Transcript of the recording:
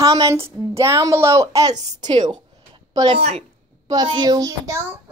Comment down below S2. But if you don't.